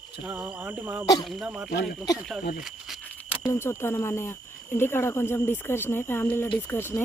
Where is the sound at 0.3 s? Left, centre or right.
Right.